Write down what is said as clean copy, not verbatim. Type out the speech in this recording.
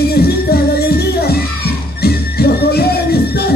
Significa la alegría, los colores vistosos.